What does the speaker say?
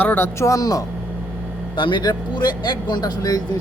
12টা 54। তা আমি এটা পুরো 1 ঘন্টা আসলে এই জিনিস।